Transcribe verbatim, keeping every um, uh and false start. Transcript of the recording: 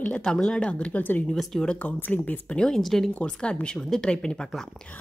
இல்லை Tamil Nadu agriculture யூனிவர்சிட்டியோட counselling base பண்ணியோ engineering கோர்ஸ்க்கு admission வந்து ட்ரை பண்ணி பார்க்கலாம்.